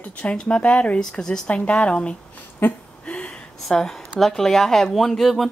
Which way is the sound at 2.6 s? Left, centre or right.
Left.